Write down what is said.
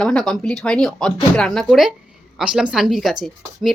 রান্না কমপ্লিট হয়নি, অর্ধেক রান্না করে আসলাম সানভির কাছে। মেয়ে।